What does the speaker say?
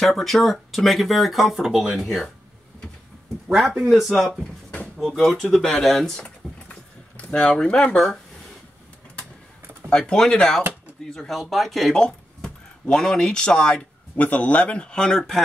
Temperature to make it very comfortable in here. Wrapping this up, we'll go to the bed ends. Now remember, I pointed out that these are held by cable, one on each side with 1,100 pounds.